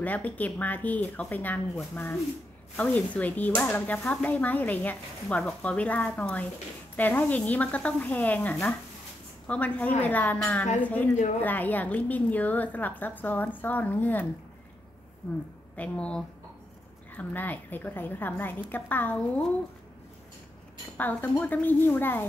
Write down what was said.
แล้วไปเก็บมาที่เขาไปงานบวชมา เขาเห็นสวยดีว่าเราจะพับได้ไหมอะไรเงี้ยบอดบอกขอเวลาหน่อย แต่ถ้าอย่างนี้มันก็ต้องแพงอ่ะนะ เพราะมันใช้เวลานานใช้หลายอย่างริบบิ้นเยอะสลับซับซ้อนซ่อนเงื่อน แตงโม ทำได้อะไรก็ไทยก็ทำได้นี่กระเป๋า กระเป๋าตะมุตะมีหิ้วได้